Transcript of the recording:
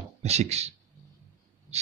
Na 6.